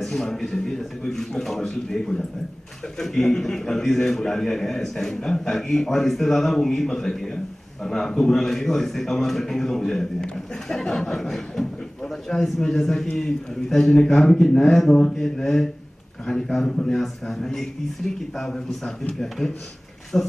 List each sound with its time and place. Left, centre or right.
0.0 s a man's voice: centre
20.1 s a man's voice: centre